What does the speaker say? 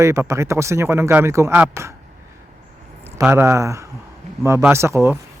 Ipapakita ko sa inyo kung anong gamit kong app para mabasa ko.